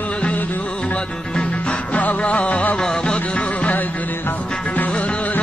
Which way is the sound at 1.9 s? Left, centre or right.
Left.